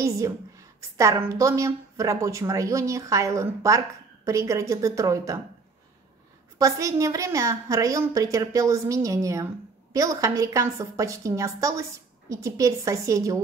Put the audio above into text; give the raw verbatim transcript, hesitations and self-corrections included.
В старом доме в рабочем районе Хайленд-Парк, пригороде Детройта. В последнее время район претерпел изменения. Белых американцев почти не осталось, и теперь соседи.